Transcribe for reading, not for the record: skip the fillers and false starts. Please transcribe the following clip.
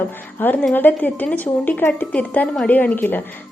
അവർ നിങ്ങളുടെ തെറ്റിനെ ചൂണ്ടിക്കാട്ടി തിരുത്താൻ മടി കാണിക്കില്ല.